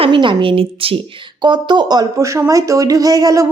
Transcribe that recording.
আমি নামিয়ে নিচ্ছি। কত অল্প সময় তৈরি হয়ে গেল।